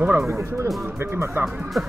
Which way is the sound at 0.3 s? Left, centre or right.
Right.